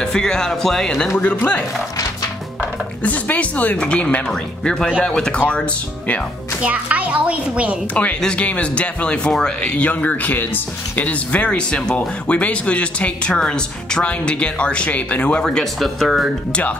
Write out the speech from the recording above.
Figure out how to play, and then we're gonna play. This is basically the game Memory. Have you ever played that with the cards? Yeah. Yeah, I always win. Okay, this game is definitely for younger kids. It is very simple. We basically just take turns trying to get our shape, and whoever gets the third duck